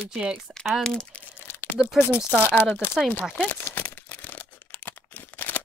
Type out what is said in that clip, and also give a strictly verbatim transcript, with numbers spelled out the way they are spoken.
G X and the Prism Star out of the same packet.